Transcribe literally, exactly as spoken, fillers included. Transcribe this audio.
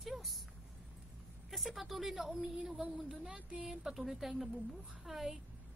Diyos. Kasi patuloy na umiinog ang mundo natin, patuloy tayong nabubuhay.